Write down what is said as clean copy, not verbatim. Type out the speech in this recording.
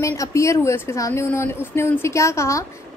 Appear हुए उसके सामने, उसने उनसे क्या कहा?